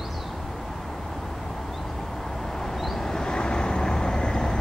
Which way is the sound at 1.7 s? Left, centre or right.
Centre.